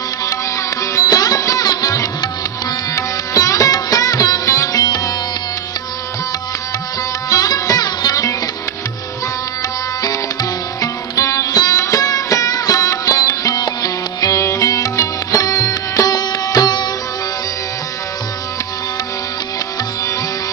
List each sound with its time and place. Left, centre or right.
0.9 s music: left
4.7 s sitar: left
7.2 s music: left
10.8 s music: left